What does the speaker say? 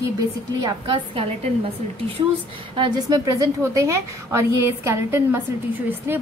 ये बेसिकली आपका skeleton muscle tissues जिसमें प्रेजेंट होते हैं, और ये skeleton muscle tissue इसलिए